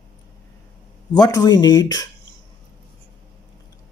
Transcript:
What we need: